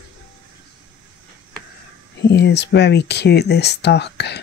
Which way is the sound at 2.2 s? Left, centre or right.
Left.